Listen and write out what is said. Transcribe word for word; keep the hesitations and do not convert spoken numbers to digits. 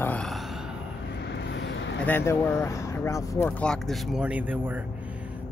And then there were, around four o'clock this morning, there were